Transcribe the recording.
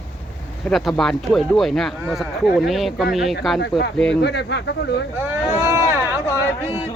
ให้รัฐบาลช่วยด้วยนะ เมื่อสักครู่นี้ก็มีการเปิดเพลง เอาหน่อยพี่